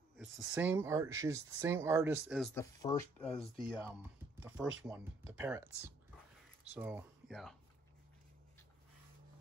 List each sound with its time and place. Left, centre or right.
0.2 s speech: centre
4.4 s speech: centre